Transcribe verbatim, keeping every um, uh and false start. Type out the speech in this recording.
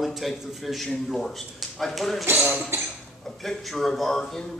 Take the fish indoors. I put in a, a picture of our indoor.